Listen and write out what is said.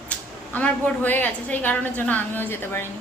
আমার ভোট হয়ে গেছে, সেই কারণের জন্য আমিও যেতে পারিনি।